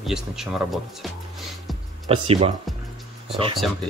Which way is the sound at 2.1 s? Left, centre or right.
Right.